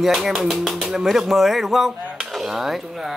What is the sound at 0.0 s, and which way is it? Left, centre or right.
Speech, centre.